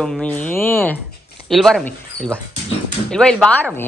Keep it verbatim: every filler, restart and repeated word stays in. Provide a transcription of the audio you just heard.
Mummy ಇಲ್ಲಿ ಬಾರಮ್ಮಿ, ಇಲ್ಲಿ ಬಾ, ಇಲ್ಲಿ ಬಾ, ಇಲ್ಲಿ ಬಾರಮ್ಮಿ.